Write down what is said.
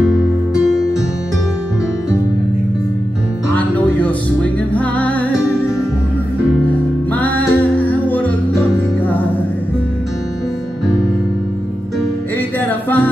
I know you're swinging high. My, what a lucky guy. Ain't that a fine?